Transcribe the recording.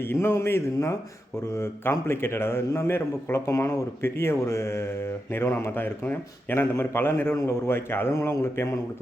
இன்னுமே இது இன்னும் ஒரு காம்ப்ளிகேட்டட், அதாவது இன்னுமே ரொம்ப குழப்பமான ஒரு பெரிய ஒரு நிறுவனமாக தான் இருக்கும். ஏன்னா இந்த மாதிரி பல நிறுவனங்களை உருவாக்கி அதன் மூலம் உங்களுக்கு பேமெண்ட் கொடுத்து.